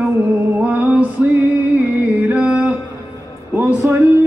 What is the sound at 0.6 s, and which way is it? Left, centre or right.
Music, centre.